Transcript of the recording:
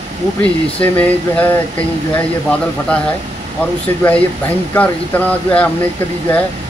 ऊपरी हिस्से में जो है कहीं जो है ये बादल फटा है और उससे जो है ये भयंकर इतना जो है हमने कभी जो है।